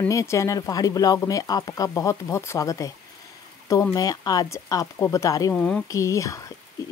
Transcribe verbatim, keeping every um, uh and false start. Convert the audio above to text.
अपने चैनल पहाड़ी ब्लॉग में आपका बहुत बहुत स्वागत है। तो मैं आज आपको बता रही हूँ कि।